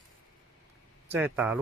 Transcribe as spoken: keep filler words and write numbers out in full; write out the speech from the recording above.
再打入。